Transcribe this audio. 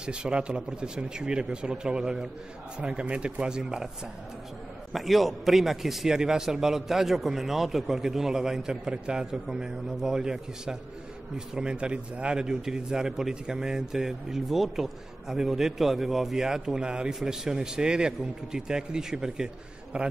Assessorato alla protezione civile, questo lo trovo davvero francamente quasi imbarazzante, insomma. Ma io prima che si arrivasse al ballottaggio, come è noto, e qualcheduno l'aveva interpretato come una voglia chissà di strumentalizzare, di utilizzare politicamente il voto, avevo detto, avevo avviato una riflessione seria con tutti i tecnici perché